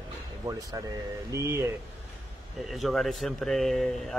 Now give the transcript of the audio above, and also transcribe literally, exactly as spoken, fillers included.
e vuole stare lì e, e giocare sempre.